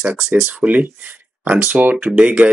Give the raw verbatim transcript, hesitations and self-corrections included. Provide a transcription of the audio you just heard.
Successfully. And so today, guys.